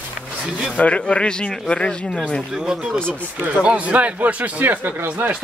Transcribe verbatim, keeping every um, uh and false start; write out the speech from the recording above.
Сидит, Резин, резиновые. Моторы запускает. Он знает больше всех, как раз, знаешь.